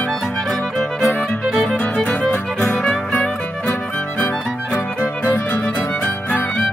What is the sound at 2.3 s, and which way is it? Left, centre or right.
Music, left.